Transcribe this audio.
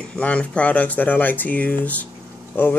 Line of products that I like to use over.